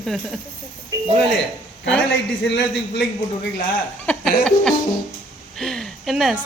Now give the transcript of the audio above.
முதலாளி, கடை லைட் டிசைன்லாம் தூக்கி பிள்ளைக்கு போட்டு விட்றீங்களா? என்ன?